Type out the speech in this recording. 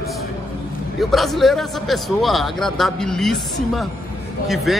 E o brasileiro é essa pessoa agradabilíssima que vem.